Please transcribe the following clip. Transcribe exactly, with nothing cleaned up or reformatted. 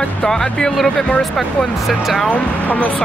I thought I'd be a little bit more respectful and sit down on the side.